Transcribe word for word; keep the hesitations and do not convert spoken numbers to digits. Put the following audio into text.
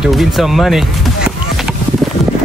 To win some money.